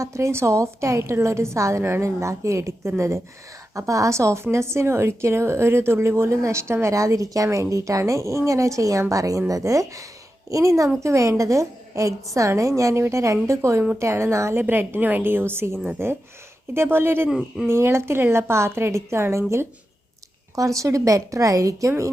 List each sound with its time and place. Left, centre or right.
0.0 s a woman's voice: right
14.6 s a woman's voice: right
17.2 s speech: centre
17.7 s a woman's voice: right